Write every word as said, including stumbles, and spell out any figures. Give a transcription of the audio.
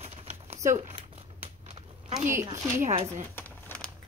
So he I have not. he hasn't.